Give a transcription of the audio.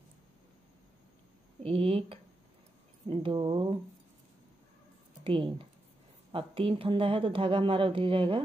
1 2 3। अब 3 फंदा है तो धागा हमारा उधर ही रहेगा।